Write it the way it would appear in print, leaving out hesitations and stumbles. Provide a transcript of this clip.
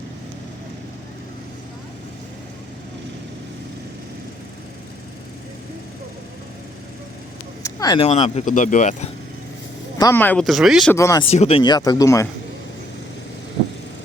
А йдемо, наприклад, до бювета. Там має бути жвавіше 12 годині, я так думаю.